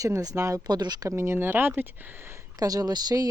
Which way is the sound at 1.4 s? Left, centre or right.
Right.